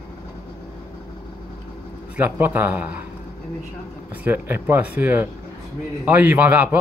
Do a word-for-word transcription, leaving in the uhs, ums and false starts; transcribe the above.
C'est la porte à. Elle est méchante. Parce qu'elle est pas assez. Euh... Tu mets les Ah, ils vont enlever la porte.